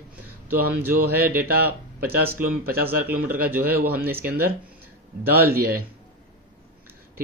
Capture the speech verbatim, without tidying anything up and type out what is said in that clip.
तो हम जो है डेटा पचास किलो पचास हज़ार किलोमीटर का जो है वो हमने इसके अंदर डाल दिया है।